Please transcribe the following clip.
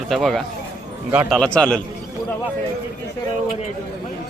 बघा, घाटाला चालेल.